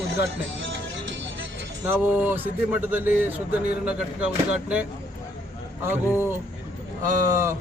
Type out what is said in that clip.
ಉದ್ಘಾಟನೆ. ನಾವು ಸಿದ್ದಿಮಠದಲ್ಲಿ ಶುದ್ಧ ನೀರಿನ ಘಟಕ ಉದ್ಘಾಟನೆ ಹಾಗೂ.